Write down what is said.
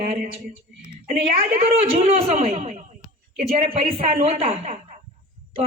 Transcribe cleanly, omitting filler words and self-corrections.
હારે છો. અને યાદ કરો જૂનો સમય કે જ્યારે પૈસા નહોતા. તો.